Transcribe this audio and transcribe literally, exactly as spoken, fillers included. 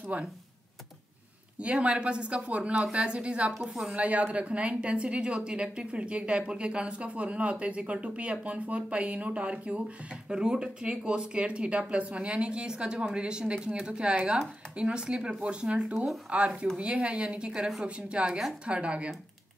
One. ये हमारे पास इसका फॉर्मूला होता है। As it is आपको फॉर्मूला याद रखना है। इंटेंसिटी जो होती है इलेक्ट्रिक फील्ड की एक डायपोल के कारण, उसका फॉर्मूला होता है is equal to P upon four pi E naught R cube root three cos square theta plus one. यानी कि इसका जब हम रिलेशन देखेंगे तो क्या आएगा, inversely proportional to R cube. ये है, यानी कि करेक्ट ऑप्शन क्या आ गया, थर्ड आ गया।